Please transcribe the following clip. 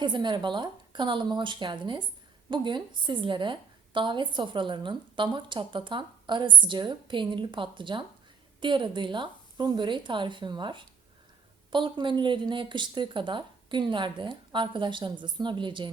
Herkese merhabalar, kanalıma hoş geldiniz. Bugün sizlere davet sofralarının damak çatlatan ara sıcağı peynirli patlıcan, diğer adıyla Rum böreği tarifim var. Balık menülerine yakıştığı kadar günlerde arkadaşlarınıza sunabileceğiniz.